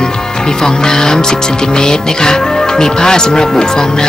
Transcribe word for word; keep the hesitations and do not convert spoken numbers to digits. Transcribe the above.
มีฟองน้ำ สิบเซนติเมตรนะคะ มีผ้าสำหรับบุฟองน้ำ